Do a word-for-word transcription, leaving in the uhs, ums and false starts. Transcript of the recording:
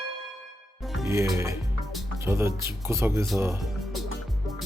예, 저는 집구석에서.